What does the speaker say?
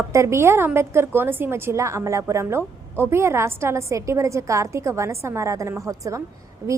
Doctor BR Ambedkar Konaseema జిల్లా అమలాపురంలో ఉభయ రాష్ట్రాల శెట్టిబలిజ కార్తీక వన సమారాధన మహోత్సవం.